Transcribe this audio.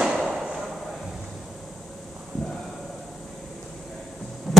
Sometimes.